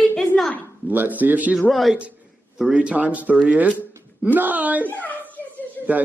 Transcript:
Is 9. Let's see if she's right. 3 times 3 is 9. Yes, yes, yes, yes. That